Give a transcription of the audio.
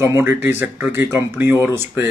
Commodity sector की company और उस पर।